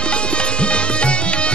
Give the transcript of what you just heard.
(no speech)